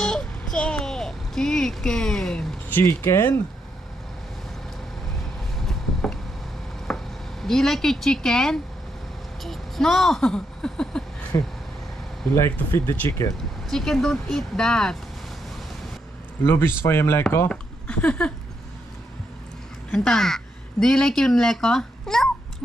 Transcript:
Chicken. Chicken? Do you like your chicken? No! You like to feed the chicken. Chicken don't eat that. Lubisz swoje mleko? Anton, do you like your mleko? No.